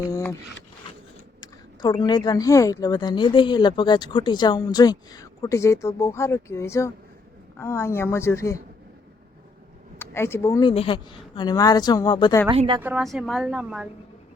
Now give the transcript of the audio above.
થોડુંક નેદવાનું હે એટલે બધા નેદે હે, લગભગ આજ ખૂટી જાઉં હું જોઈ, ખૂટી જાય તો બહુ સારું કહેવાય. જો આ અહીંયા મજૂર હે, અહીંથી બહુ નહીં દેખાય. અને મારે જો બધા વાહિંદા કરવા છે માલના માલ.